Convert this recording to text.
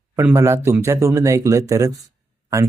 पण मला तुमच्या तोंडून ऐकलं तरच.